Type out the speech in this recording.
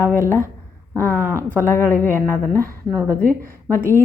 ಯಾವೆಲ್ಲ ಫಲಗಳಿವೆ ಅನ್ನೋದನ್ನು ನೋಡಿದ್ವಿ. ಮತ್ತು ಈ.